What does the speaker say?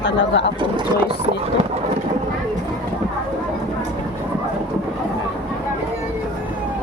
Talaga akong choice nito.